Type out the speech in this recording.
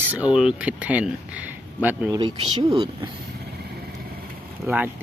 Old kitten, but really cute. Like.